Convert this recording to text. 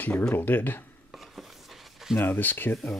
Ertl did. Now this kit of